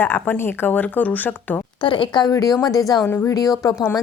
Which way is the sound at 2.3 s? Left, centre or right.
Left.